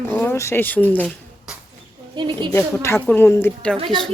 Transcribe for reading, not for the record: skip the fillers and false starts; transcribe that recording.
ও সেই সুন্দর। দেখো ঠাকুর মন্দিরটাও কি।